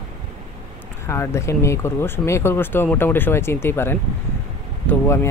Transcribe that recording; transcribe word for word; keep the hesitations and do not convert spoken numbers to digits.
আর দেখেন মেয়ে খরগোশ, মেয়ে খরগোশ তো মোটামুটি সবাই চিনতেই পারেন, তবুও আমি।